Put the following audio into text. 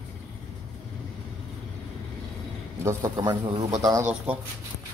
दोस्तों कमेंट्स में ज़रूर बताना दोस्तों।